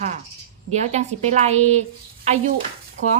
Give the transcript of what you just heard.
ค่ะ เดี๋ยวจังสิไปไล่ อายุของ